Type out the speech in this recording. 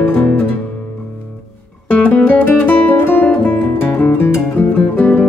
(no speech)